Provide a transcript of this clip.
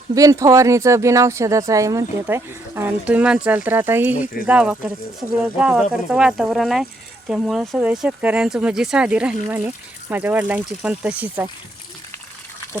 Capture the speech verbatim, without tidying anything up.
बिन फवारणीचं, बिन औषधाचं आहे म्हणते आहे. आणि तुम्ही म्हणचाल तर आता ही गावाकडचं सगळं गावाकडचं वातावरण आहे, त्यामुळं सगळं शेतकऱ्यांचं म्हणजे साधी राहणीमानी माझ्या वडिलांची पण तशीच आहे. तर.